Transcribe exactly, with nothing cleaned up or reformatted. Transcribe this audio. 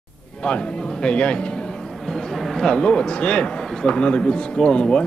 Hi, how you going? Oh, Lords. Yeah, looks like another good score on the way.